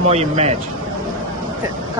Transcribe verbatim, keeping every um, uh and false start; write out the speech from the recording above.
Emerge.